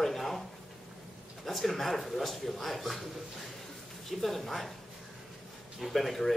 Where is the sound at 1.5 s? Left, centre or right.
Centre.